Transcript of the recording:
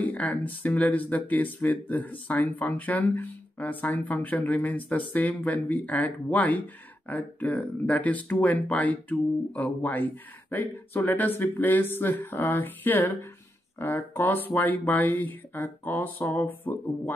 And similar is the case with the sine function. Sine function remains the same when we add y, that is 2n pi to y, right? So let us replace here cos y by cos of y.